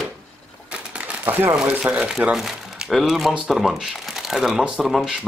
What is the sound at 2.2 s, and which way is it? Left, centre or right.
Speech, right.